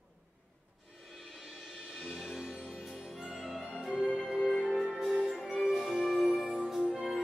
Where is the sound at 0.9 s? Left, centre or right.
Centre.